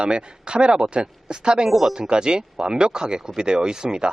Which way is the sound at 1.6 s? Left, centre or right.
Centre.